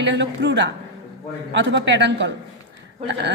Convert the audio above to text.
হলো ক্রুরা অথবা প্যাডাঙ্কল।